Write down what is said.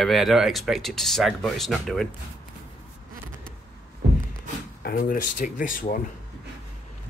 I don't expect it to sag, but it's not doing. And I'm going to stick this one.